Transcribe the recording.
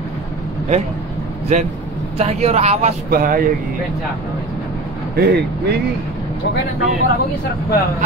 Zen, cah iki ora awas bahaya iki. Ben jam wis. Hei, iki Pokoke nek mlaku karo aku iki serba.